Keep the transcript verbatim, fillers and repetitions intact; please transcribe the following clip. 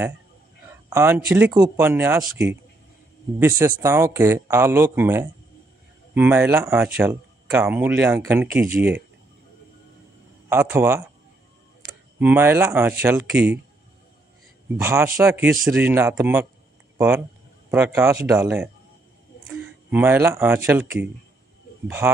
आंचलिक उपन्यास की विशेषताओं के आलोक में मैला आंचल का मूल्यांकन कीजिए अथवा मैला आंचल की भाषा की सृजनात्मक पर प्रकाश डालें। मैला आंचल की।